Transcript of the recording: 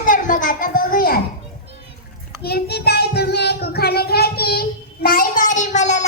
तर मग आता बघूयात. कीर्तीताई, तुम्ही एक उखाणा घ्या की. नाही बारी, मला.